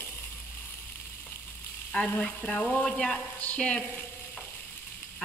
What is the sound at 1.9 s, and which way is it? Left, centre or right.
Stir, centre.